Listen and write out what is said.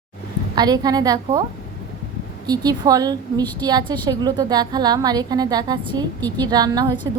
আর এখানে দেখো কি কি ফল মিষ্টি আছে সেগুলো তো দেখালাম, আর এখানে দেখাচ্ছি কি কি রান্না হয়েছে।